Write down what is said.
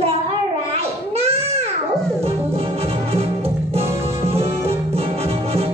Right now.